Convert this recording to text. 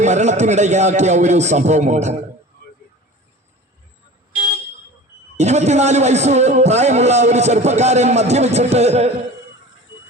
മരണത്തിനിടയാക്കിയ ഒരു സംഭവമുണ്ട്. 24 വയസ്സ് പ്രായമുള്ള ഒരു ചെറുപ്പക്കാരൻ മദ്യപിച്ചിട്ട്.